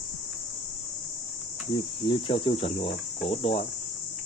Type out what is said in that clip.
Như theo tiêu chuẩn của đo.